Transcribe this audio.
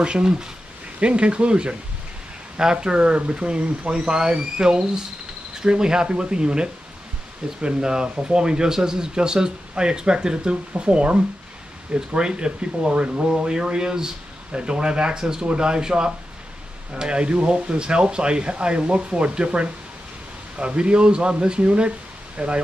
In conclusion, after between 25 fills, extremely happy with the unit. It's been performing just as I expected it to perform. It's great if people are in rural areas that don't have access to a dive shop. I do hope this helps. I look for different videos on this unit, and I